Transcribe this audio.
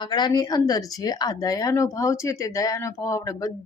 આગળાની અંદર છે આ દયાનો ભાવ છે તે દયાનો ભાવ આપણે.